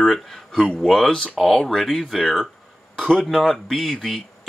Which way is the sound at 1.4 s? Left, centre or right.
Centre.